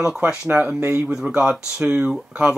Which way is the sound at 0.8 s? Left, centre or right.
Right.